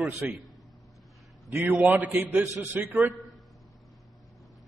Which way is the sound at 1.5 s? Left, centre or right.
Right.